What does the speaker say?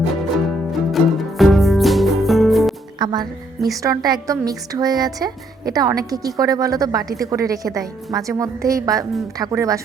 আমার মিশ্রণটা একদম মিক্সড হয়ে গেছে। এটা অনেকে কি করে বলো তো, বাটিতে করে রেখে দেয়, মাঝে মধ্যেই ঠাকুরের বাসন।